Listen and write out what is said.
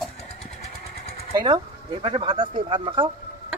তাই না? এই পাশে ভাত আসছে, ভাত মাখাও।